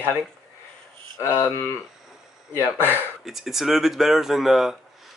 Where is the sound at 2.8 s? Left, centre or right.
Right.